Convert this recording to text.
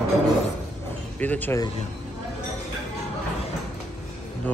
Bir de çay ekan.